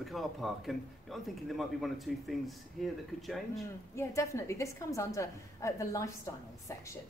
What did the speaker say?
The car park, and I'm thinking there might be one or two things here that could change. Yeah, definitely. This comes under the lifestyle section.